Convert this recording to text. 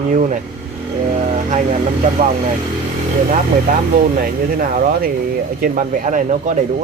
Nhiêu này, 2500 vòng này, điện áp 18V này, như thế nào đó thì ở trên bản vẽ này nó có đầy đủ.